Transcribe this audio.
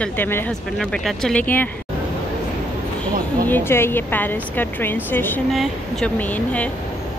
चलते हैं, मेरे हस्बैंड और बेटा चले गए हैं। ये जो है ये पेरिस का ट्रेन स्टेशन है जो मेन है।